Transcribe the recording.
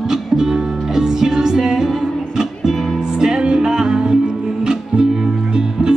As you stand, stand by me.